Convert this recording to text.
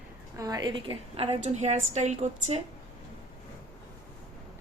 আর এদিকে আর একজন hair style করছে।